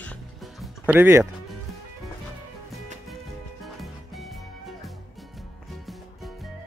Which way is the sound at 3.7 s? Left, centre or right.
Centre.